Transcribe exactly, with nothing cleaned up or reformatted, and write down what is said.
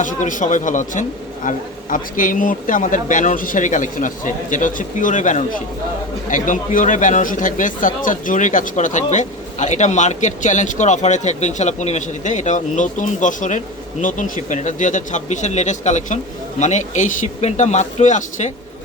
আশা করি সবাই ভালো আছেন। আর আজকে এই মুহূর্তে আমাদের বেনারসি শাড়ি কালেকশন আসছে, যেটা হচ্ছে পিওরের বেনারসি, একদম পিওরের বেনারসি থাকবে, সাত সাত জোরে কাজ করা থাকবে। আর এটা মার্কেট চ্যালেঞ্জ করা অফারে থাকবে ইনশাল্লাহ পূর্ণিমা শাড়িতে। এটা নতুন বছরের নতুন শিপমেন্ট, এটা দুই হাজার ছাব্বিশের লেটেস্ট কালেকশন। মানে এই শিপমেন্টটা মাত্রই আসছে।